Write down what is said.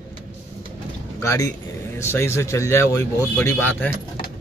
गाड़ी सही से चल जाए वही बहुत बड़ी बात है।